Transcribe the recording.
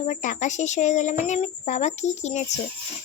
আবার টাকা শেষ হয়ে গেলে, মানে আমি বাবা কি কিনেছে।